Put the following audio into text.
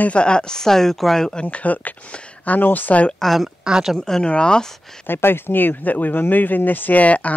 Over at Sow, Grow and Cook, and also Adam Unrath. They both knew that we were moving this year.